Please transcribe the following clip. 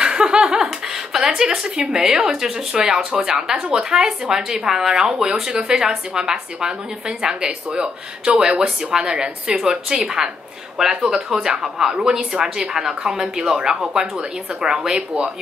本来这个视频没有就是说要抽奖，但是我太喜欢这一盘了，然后我又是个非常喜欢把喜欢的东西分享给所有周围我喜欢的人，所以说这一盘我来做个抽奖好不好？如果你喜欢这一盘呢，comment below，然后关注我的 Instagram、微博。